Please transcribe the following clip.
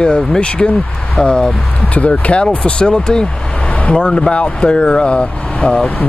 Of Michigan to their cattle facility, learned about their